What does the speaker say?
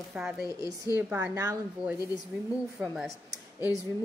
Father, is hereby null and void. It is removed from us. It is removed.